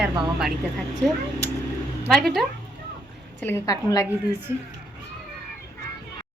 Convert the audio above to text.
আর বাবা বাড়িতে থাকছে। বাই বেটা, ছেলেকে কার্টুন লাগিয়ে দিয়েছি।